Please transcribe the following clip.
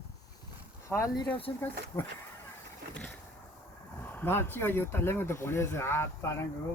할 일이 없으니까 막 찍어가지고 딸내미한테 보내서 아빠는 그거.